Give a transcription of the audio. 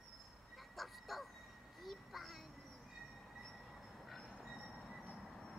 Na tož to, hipani.